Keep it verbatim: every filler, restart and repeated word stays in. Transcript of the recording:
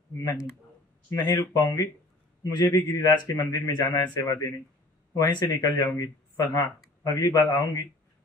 नहीं, नहीं रुक पाऊंगी। मुझे भी गिरिराज के मंदिर में जाना है सेवा देने। वहीं से निकल जाऊंगी। पर हाँ, अगली बार आऊंगी।